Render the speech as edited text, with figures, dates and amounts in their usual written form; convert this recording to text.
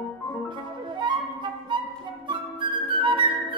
(no speech)